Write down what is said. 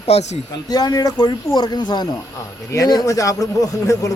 പാസി ബിരിയാണിയുടെ കൊഴുപ്പ് കുറയ്ക്കുന്ന സാധനമാണ്. ബിരിയാണി നമ്മൾ സാപ്പിടുമ്പോൾ അങ്ങനെ.